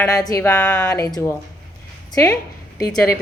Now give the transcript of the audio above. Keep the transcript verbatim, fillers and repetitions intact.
જેવા ને જુઓ છે ટીચરે.